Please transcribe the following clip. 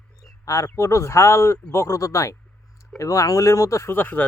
আর কোনো ঝাল বক্রতা নাই এবং আঙুলের মতো সোজা সোজা।